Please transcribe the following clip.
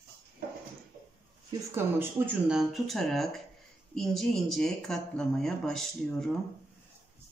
Yufkamı ucundan tutarak ince ince katlamaya başlıyorum.